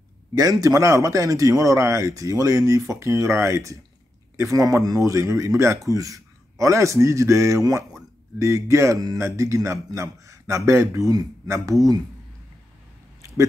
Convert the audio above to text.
Gee ntị, mana arụmata ya ntị, nwere right, nwere any fucking right. Ịfụ nwa mmadụ n'ụzọ, emebi accuse, unless na ijide nwa the girl na di gị na bed unu na be unu.